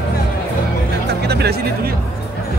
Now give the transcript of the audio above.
Ntar kita pindah sini dulu yuk.